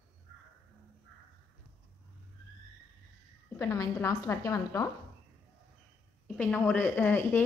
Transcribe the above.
இப்போ நம்ம இந்த லாஸ்ட் வரைக்கும் வந்துட்டோம். இப்போ இன்னும் ஒரு இதே